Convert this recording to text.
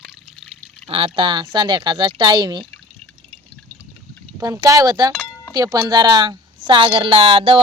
आता संध्याकाळचा टाईम आहे, पण काय होतं ते पण जरा सागरला दवा.